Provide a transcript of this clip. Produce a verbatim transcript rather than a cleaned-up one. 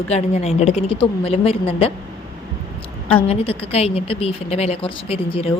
ഞാൻ അതിന്റെ ഇടയ്ക്ക് എനിക്ക് തുമ്മലും വരുന്നുണ്ട്. അങ്ങനെ ഇതൊക്കെ കഴിഞ്ഞിട്ട് ബീഫിന്റെ മേലെ കുറച്ച് പെരുംജീരകവും.